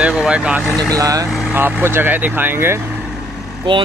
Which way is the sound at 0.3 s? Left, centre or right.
Centre.